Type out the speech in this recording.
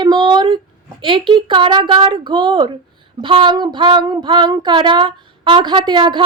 মোর, একই কারাগার ঘোর, ভাঙ ভাঙ ভাঙ কারা, আঘাতে আঘাতে।